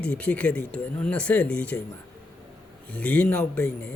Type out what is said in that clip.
ဒီဖြစ်ခဲ့သည့်အတွက်နော်24ချိန်မှာ၄နောက်ပိတ်နဲ့။